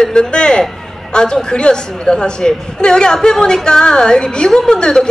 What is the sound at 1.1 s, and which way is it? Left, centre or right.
A woman's voice, left.